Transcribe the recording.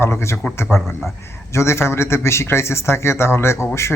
ভালো কিছু করতে পারবেন না। যদি ফ্যামিলিতে বেশি ক্রাইসিস থাকে তাহলে অবশ্যই।